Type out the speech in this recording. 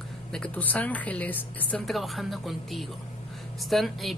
De que tus ángeles están trabajando contigo, están